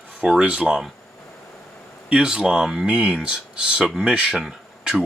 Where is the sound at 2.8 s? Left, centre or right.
Centre.